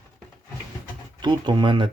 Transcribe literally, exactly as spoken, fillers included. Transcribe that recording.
Тут у мене.